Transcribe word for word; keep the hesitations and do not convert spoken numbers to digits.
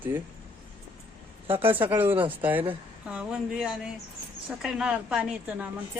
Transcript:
ती सकाळ सकाळी ऊन असतं आहे ना. हा, ऊन बी आणि सकाळी नळाला पाणी येतं ना मग.